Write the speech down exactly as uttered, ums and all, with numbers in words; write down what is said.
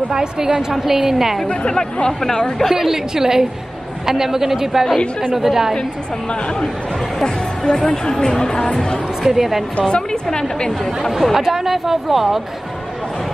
We're basically going trampolining now. We booked it like half an hour ago. Literally. And then we're going to do bowling another day. Into some man. Yes, we are going trampolining and it's going to be eventful. Somebody's going to end up injured. I'm calling. I don't know if I'll vlog.